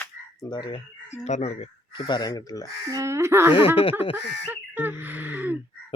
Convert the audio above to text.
എന്താ പറയുക, പറഞ്ഞു കൊടുക്ക്, എനിക്ക് പറയാൻ കിട്ടില്ല.